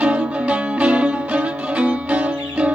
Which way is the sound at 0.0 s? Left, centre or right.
Right.